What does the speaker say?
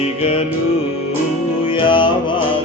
ಈಗಲೂ ಯಾವಾಗ.